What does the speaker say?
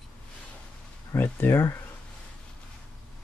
Right there.